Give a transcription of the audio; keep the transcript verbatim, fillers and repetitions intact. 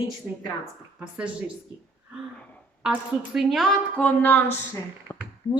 Транспорт, пасажирський. А цуценятко наше.